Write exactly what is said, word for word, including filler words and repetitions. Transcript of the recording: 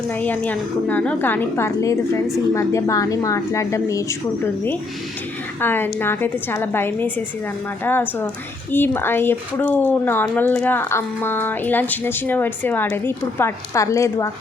అని అనుకున్నాను, కానీ పర్లేదు ఫ్రెండ్స్, ఈ మధ్య బాగానే మాట్లాడడం నేర్చుకుంటుంది. నాకైతే చాలా భయం వేసేసేది అనమాట. సో ఈ ఎప్పుడు నార్మల్గా అమ్మ ఇలాంటి చిన్న చిన్న వర్డ్సే వాడేది. ఇప్పుడు ప పర్లేదు.